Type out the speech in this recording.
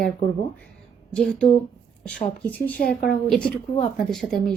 করব। যেহেতু সব কিছুই শেয়ার করা হচ্ছে, এতটুকু আপনাদের সাথে আমি।